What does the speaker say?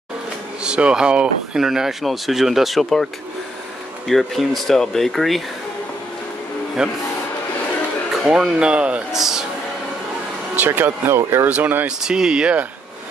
So how international is Suzhou Industrial Park? European style bakery. Yep. Corn nuts. Check out, no, Arizona iced tea, yeah.